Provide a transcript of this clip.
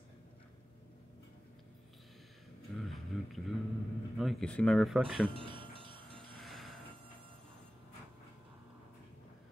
Oh, you can see my reflection.